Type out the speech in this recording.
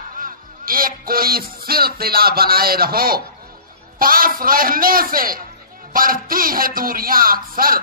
एक कोई सिलसिला बनाए रहो। पास रहने से बढ़ती है दूरियां अक्सर।